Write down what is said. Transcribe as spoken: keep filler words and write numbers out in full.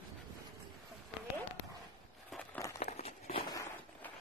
তারপরে।